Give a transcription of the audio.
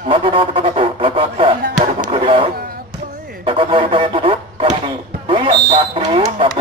Lagi nomor 1 melakukan dari buku dia. Lakukan dari 7 kali ini. Iya, Patri.